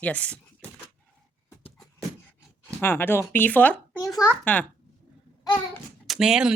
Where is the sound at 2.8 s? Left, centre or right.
Left.